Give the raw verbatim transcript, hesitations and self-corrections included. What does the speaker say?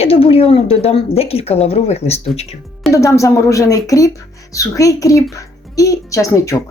І до бульйону додам декілька лаврових листочків. Додам заморожений кріп, сухий кріп і часничок.